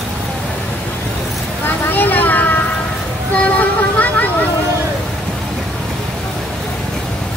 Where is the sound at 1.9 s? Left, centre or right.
Left.